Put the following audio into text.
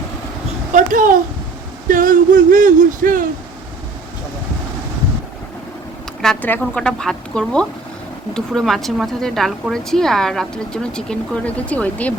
ওঠো। রাত্রে এখন কটা ভাত করব। দুপুরে মাছের মাথা দিয়ে ডাল করেছি, আর রাত্রের জন্য চিকেন করে রেখেছি, ওই দিয়ে।